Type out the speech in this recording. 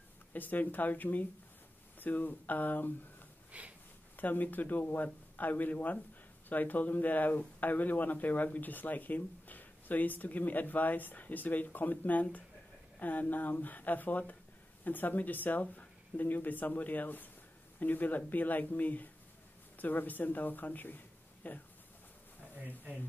He used to encourage me to tell me to do what I really want. So I told him that I really want to play rugby just like him. So he used to give me advice, he used to be commitment and effort, and submit yourself, and then you'll be somebody else, and you'll be like me to represent our country. Yeah. And.